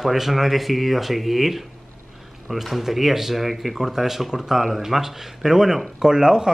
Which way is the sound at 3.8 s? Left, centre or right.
Centre.